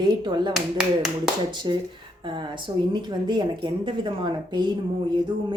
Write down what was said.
டே 12 வந்து முடிச்சாச்சு. ஸோ இன்றைக்கி வந்து எனக்கு எந்த விதமான பெயினுமோ எதுவுமே.